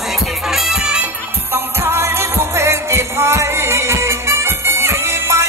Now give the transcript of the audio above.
เก่ง ต้องใช้ผู้เพลงจีบให้ มีไหม